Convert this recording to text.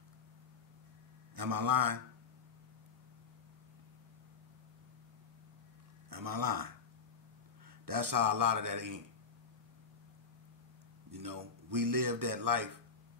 Am I lying? Am I lying? That's how a lot of that end. You know, we live that life.